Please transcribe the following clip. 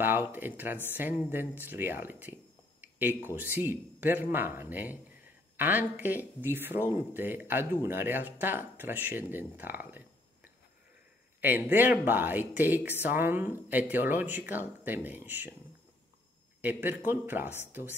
About a transcendent reality. E così permane anche di fronte ad una realtà trascendentale. And thereby takes on a theological dimension. E per contrasto.